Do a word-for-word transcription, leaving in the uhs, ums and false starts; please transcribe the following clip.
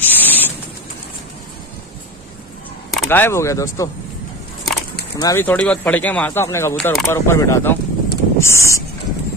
गायब हो गया दोस्तों। मैं अभी थोड़ी बहुत फड़के मारता हूँ, अपने कबूतर ऊपर ऊपर बिठाता हूँ।